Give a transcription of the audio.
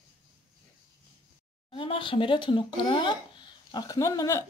Мана ман хамира тунук кардам. Акнун мана.